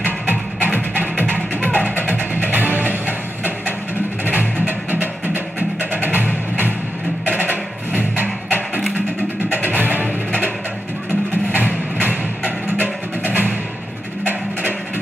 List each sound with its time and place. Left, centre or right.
0.0 s music: right
7.9 s music: right
11.5 s music: right